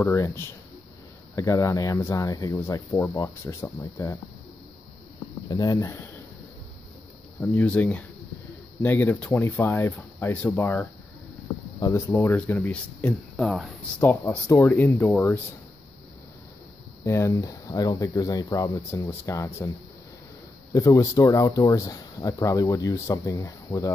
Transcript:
Inch. I got it on Amazon. I think it was like $4 or something like that. And then I'm using negative 25 isobar. This loader is going to be stored indoors, and I don't think there's any problem. It's in Wisconsin. If it was stored outdoors, I probably would use something with a